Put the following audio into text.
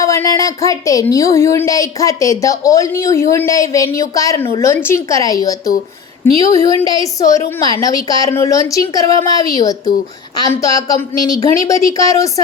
વનાણા ખાતે new Hyundai ખાતે the all new Hyundai Venue કારનું launching કરાયું હતું. ન્યૂ હ્યુન્ડાઈ શોરૂમમાં નવી કારનું લોન્ચિંગ કરવામાં આવ્યું હતું. આમ તો આ કંપનીની ઘણી બધી કારો.